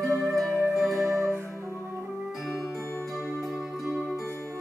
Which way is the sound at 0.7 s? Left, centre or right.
Centre.